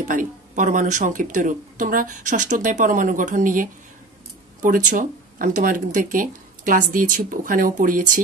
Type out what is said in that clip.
পারি। পরমাণু সংক্ষিপ্ত রূপ তোমরা ষষ্ঠ অধ্যায় পরমাণু গঠন নিয়ে পড়েছ, আমি তোমাদেরকে ক্লাস দিয়েছি, ওখানেও পড়িয়েছি।